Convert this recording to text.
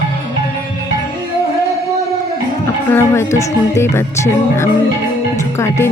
আপনারা হয়তো শুনতেই পাচ্ছেন আমি কিছু কাটিনি।